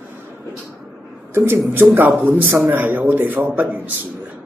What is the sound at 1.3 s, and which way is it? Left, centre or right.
A man's voice, right.